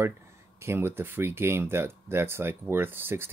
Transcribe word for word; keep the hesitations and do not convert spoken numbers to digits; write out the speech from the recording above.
Came with the free game that that's like worth sixty.